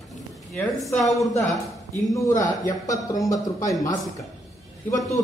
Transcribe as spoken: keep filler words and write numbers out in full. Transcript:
ಎರಡು ಸಾವಿರದ ಇನ್ನೂರ ಎಪ್ಪತ್ತೊಂಬತ್ತು ರೂಪಾಯಿ ಮಾಸಿಕ. ಇವತ್ತು.